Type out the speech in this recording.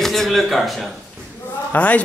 Even een leuk kaarsje aan. Hij is